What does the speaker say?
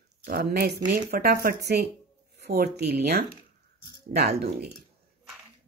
तो अब मैं इसमें फटाफट से 4 तीलियां डाल दूंगी।